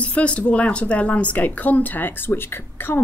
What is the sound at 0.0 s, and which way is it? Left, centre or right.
Speech, centre.